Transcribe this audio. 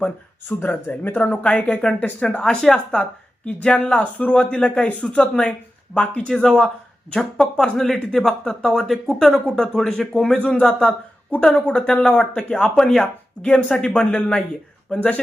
पण सुधरत जाईल. मित्रांनो, काही काही कंटेस्टंट असे असतात की ज्यांना सुरुवातीला काही सुचत नाही. बाकीचे जेव्हा झकपक पर्सनॅलिटी ते बघतात, तेव्हा ते कुठं ना कुठं थोडेसे कोमेजून जातात. कुठं ना कुठं त्यांना वाटतं की आपण या गेमसाठी बनलेलं नाहीये. पण जसे